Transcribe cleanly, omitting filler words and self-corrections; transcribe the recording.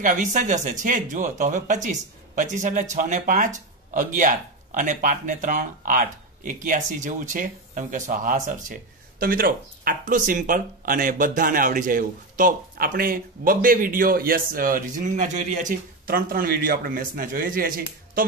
કે 20 જ હશે, છે જ. જુઓ તો હવે 25, 25 એટલે 6 ને 5 11 અને 5 ને 3 8, 81 જેવું છે. તમે કહેશો હા સર છે. તો મિત્રો, આટલું સિમ્પલ અને બધાને આવડી જાય એવું. તો આપણે બબ્બે વિડીયો યસ રિઝનિંગના જોઈ રહ્યા છીએ, ત્રણ ત્રણ વિડીયો આપણે મેથ્સના જોઈ રહ્યા છીએ. તો